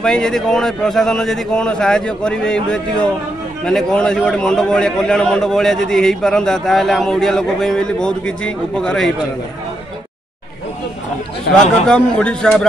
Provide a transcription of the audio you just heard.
ପାଇଁ ଯଦି କ'ଣ ପ୍ରଶାସନ ଯଦି କ'ଣ ସାହାଯ୍ୟ କରିବେ, ଏଇଠୁ ଏତିକ ମାନେ କୌଣସି ଗୋଟେ ମଣ୍ଡପ ଭଳିଆ, କଲ୍ୟାଣ ମଣ୍ଡପ ଭଳିଆ ଯଦି ହେଇପାରନ୍ତା, ତାହେଲେ ଆମ ଓଡ଼ିଆ ଲୋକ ପାଇଁ ବୋଲି ବହୁତ କିଛି ଉପକାର ହେଇପାରନ୍ତା। ସ୍ୱାଗତମ ଓଡ଼ିଶା।